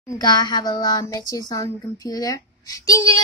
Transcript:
God have a lot of messages on the computer.